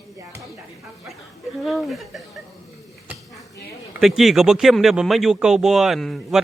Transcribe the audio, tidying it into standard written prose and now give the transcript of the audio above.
แต่กี้ก็บ่เข้มเด้มันมาอยู่เกาบ่อันวัด